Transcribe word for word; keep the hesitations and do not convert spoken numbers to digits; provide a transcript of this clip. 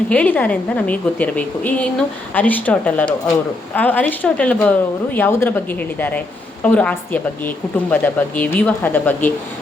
ಹೇಳಿದ್ದಾರೆ ಅಂತ ನಮಗೆ ಗೊತ್ತಿರಬೇಕು. ಇನ್ನು ಅರಿಸ್ಟಾಟಲರು ಅವರು, ಅರಿಸ್ಟಾಟಲ್ ಅವರು ಯಾವುದರ ಬಗ್ಗೆ ಹೇಳಿದ್ದಾರೆ? ಅವರು ಆಸ್ತಿಯ ಬಗ್ಗೆ, ಕುಟುಂಬದ ಬಗ್ಗೆ, ವಿವಾಹದ ಬಗ್ಗೆ.